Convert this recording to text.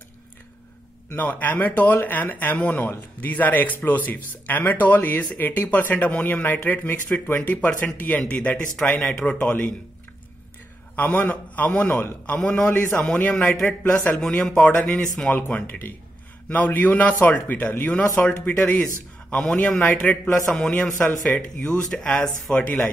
Now amatol and ammonal, these are explosives. Amatol is 80% ammonium nitrate mixed with 20% TNT, that is trinitrotoluene. Ammonal is ammonium nitrate plus aluminum powder in small quantity. Now Leuna saltpeter. Leuna saltpeter is ammonium nitrate plus ammonium sulfate used as fertilizer.